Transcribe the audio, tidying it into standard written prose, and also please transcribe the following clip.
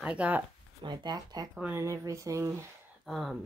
I got my backpack on and everything.